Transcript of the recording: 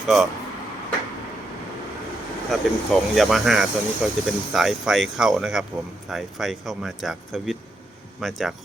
ก็ ถ้าเป็นของยามาฮ่าตัวนี้ก็จะเป็นสายไฟเข้านะครับผมสายไฟเข้ามาจากสวิตช์ มาจาก